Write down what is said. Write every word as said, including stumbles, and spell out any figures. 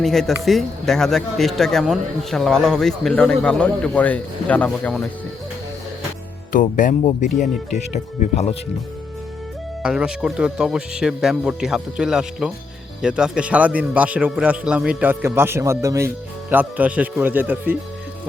খাইতাছি, দেখা যাক টেস্টটা কেমন। ইনশাল্লাহ ভালো হবে, স্মেলটা অনেক ভালো, একটু পরে জানাবো কেমন হয়েছে। তো ব্যাম্বো বিরিয়ানির টেস্টটা খুবই ভালো ছিল। চাষবাস করতে করতে অবশেষে ব্যাম্বোটি হাতে চলে আসলো। যেহেতু আজকে সারাদিন বাঁশের উপরে আসলাম, এটা আজকে বাঁশের মাধ্যমেই রাতটা শেষ করে যাইতাছি।